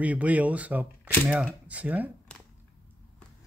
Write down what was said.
Rear wheels, I'll come out. See that?